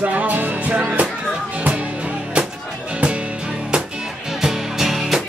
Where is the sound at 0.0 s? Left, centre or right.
Right.